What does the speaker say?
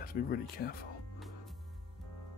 Have to be really careful.